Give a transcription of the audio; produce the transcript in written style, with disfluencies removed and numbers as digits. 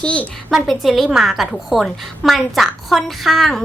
ที่มันเป็น jelly mask อะทุกคน มันจะค่อนข้าง